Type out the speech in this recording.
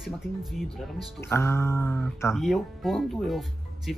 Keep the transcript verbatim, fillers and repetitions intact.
Cima tem um vidro, era uma estufa. Ah, tá. E eu, quando eu tive